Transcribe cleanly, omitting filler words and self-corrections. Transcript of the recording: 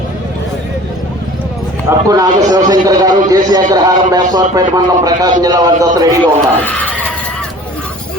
అప్పు నాగశివశంకర్ గారు, జేసీ అగ్రహారం, బేస్తవారిపేట మండలం, ప్రకాశం జిల్లా వారి జత రెడీగా ఉండాలి.